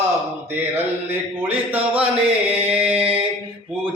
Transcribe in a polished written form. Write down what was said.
ತೇರಲ್ಲಿ ಕುಳಿತವನೇ.